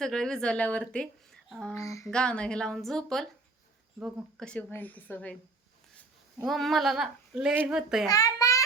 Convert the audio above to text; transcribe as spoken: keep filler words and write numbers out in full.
सगळं विजवल्यावरती अं, गाणं हे लावून झोपल. बघू कशी होईल तसं होईल. व मला ना लय होतं या.